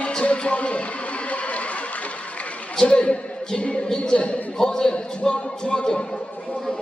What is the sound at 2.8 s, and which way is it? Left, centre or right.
Speech, left.